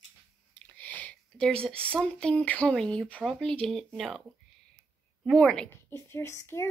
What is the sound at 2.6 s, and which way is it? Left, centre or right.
Speech, centre.